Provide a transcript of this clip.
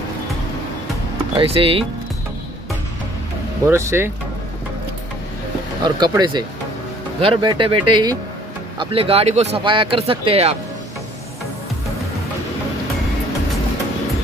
ऐसे ही ब्रश से और कपड़े से घर बैठे बैठे ही अपने गाड़ी को सफाया कर सकते हैं आप।